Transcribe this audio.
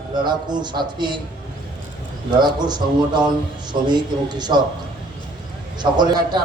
লড়াকু সাথী, লড়াকু সংগঠন, শ্রমিক এবং কৃষক সকলে একটা।